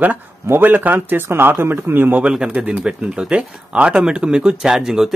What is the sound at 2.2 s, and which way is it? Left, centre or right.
Speech, centre.